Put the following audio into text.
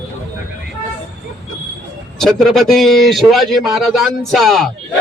छत्रपती शिवाजी महाराजांचा.